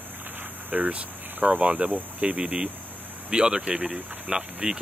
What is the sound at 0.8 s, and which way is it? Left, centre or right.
Speech, right.